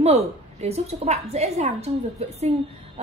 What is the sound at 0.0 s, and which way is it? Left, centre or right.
A woman's voice, right.